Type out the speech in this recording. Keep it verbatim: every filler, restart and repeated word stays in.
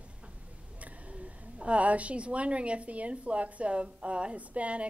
Uh, she's wondering if the influx of uh, Hispanic